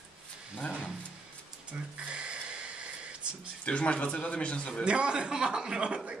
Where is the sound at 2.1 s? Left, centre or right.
Right.